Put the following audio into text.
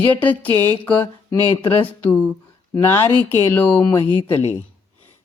Check नेत्रस्तु नारिकेलो महीतले.